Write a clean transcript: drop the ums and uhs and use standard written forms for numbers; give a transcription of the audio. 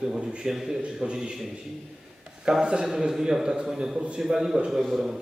Chodził święty, czy chodzili święci. Kaplica się trochę zmieniła, bo tak wspominam, po prostu się waliła, trzeba było remontować.